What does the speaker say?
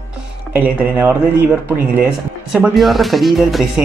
El entrenador de Liverpool inglés se volvió a referir al presente.